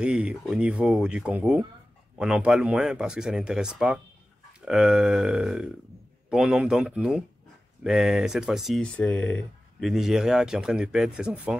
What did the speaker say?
Au niveau du Congo, on en parle moins parce que ça n'intéresse pas bon nombre d'entre nous. Mais cette fois-ci, c'est le Nigeria qui est en train de perdre ses enfants.